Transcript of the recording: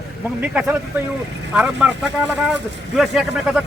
मग मी कशाला तिथं येऊ? अरे मरता का आला का द्वेष एकमेकाचा?